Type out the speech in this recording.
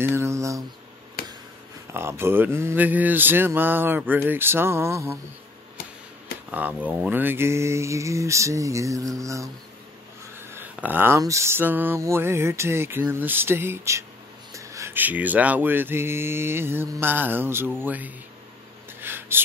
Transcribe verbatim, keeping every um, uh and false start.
Along. I'm putting this in my heartbreak song. I'm gonna get you singing along. I'm somewhere taking the stage. She's out with him miles away.